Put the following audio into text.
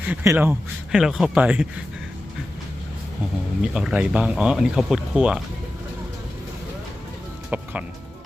ให้เราเข้าไป โอ้โหมีอะไรบ้าง อ๋อ อันนี้ข้าวโพดคั่ว ป๊อปคอร์น